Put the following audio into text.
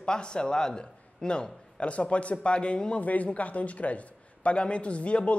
Parcelada? Não, ela só pode ser paga em uma vez no cartão de crédito. Pagamentos via boleto.